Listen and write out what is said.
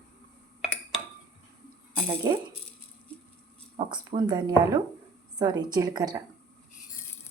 అలాగే ఒక స్పూన్ ధనియాలు, సారీ జీలకర్ర.